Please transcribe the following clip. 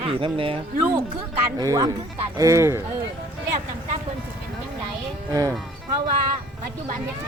พี่น้ำแน่ ลูกคือกัน เออ ผัวคือกัน เออ เออแล้วตั้งแต่เพิ่นสิเป็นจังได เออ เพราะว่าปัจจุบันเนี่ย